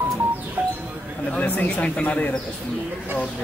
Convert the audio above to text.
ಅಂದರೆ ಬ್ಲೆಸ್ಸಿಂಗ್ಸ್ ಅಂತನಾರೇ ಇರುತ್ತೆ ಸುಮ್ಮನೆ ಅವ್ರದ್ದು.